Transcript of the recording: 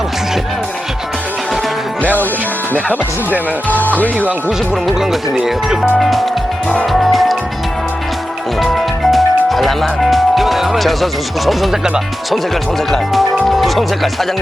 내가 봤을 때는 거의 이거 한 90% 물건 같은데. 응. Salamat. 저 손 색깔 봐. 손 색깔, 손 색깔. 손 색깔 사장님.